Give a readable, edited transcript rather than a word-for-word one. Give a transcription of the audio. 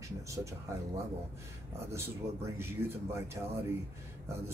At such a high level. This is what brings youth and vitality. This